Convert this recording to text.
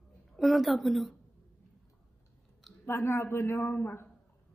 Ona da abone ol. Bana abone olma.